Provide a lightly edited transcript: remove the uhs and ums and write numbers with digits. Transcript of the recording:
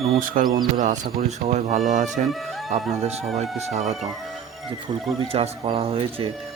নমস্কার বন্ধুরা, আশা করি সবাই ভালো আছেন। আপনাদের সবাইকে স্বাগত। যে ফুলকপি চাষ করা হয়েছে।